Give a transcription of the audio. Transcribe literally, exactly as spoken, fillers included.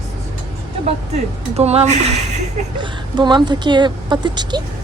Chyba ty. Bo mam, bo mam takie patyczki.